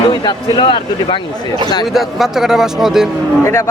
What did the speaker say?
দুই দাঁত ছিল আর দুটি ভাঙিছে। দুই দাঁত। বাচ্চা কাটার বয়স কতদিন? এটা।